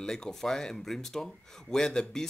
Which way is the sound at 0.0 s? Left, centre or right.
Centre.